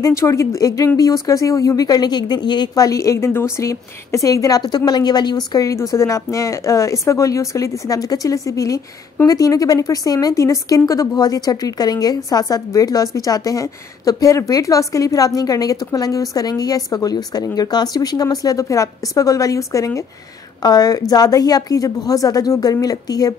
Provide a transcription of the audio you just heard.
दिन छोड़ के एक ड्रिंक भी यूज़ कर सकते हो, यूँ भी कर लें कि एक दिन ये एक वाली, एक दिन दूसरी। जैसे एक दिन आपने तुक मलंगी वाली यूज़ कर ली, दूसरे दिन आपने इसबगोल यूज़ कर ली, तीसरे दिन आपने कच्ची लस्सी पी ली, क्योंकि तीनों के बेनिफिट सेम है। तीनों स्किन को तो बहुत ही अच्छा ट्रीट करेंगे, साथ साथ वेट लॉस भी चाहते हैं तो फिर वेट लॉस के लिए फिर आप नहीं करने के तुक मलंगी यूज़ करेंगे या इसबगोल यूज़ करेंगे। और कॉन्स्टिपेशन का मसला है तो फिर आप इसबगोल वाली यूज़ करेंगे। और ज़्यादा ही आपकी जब बहुत ज़्यादा जो गर्मी लगती है,